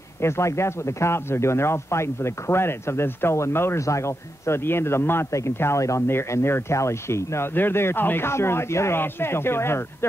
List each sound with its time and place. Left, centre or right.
0.2 s speech: left